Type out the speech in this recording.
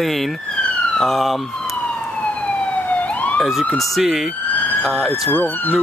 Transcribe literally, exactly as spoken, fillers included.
Um, as you can see, uh, it's real new.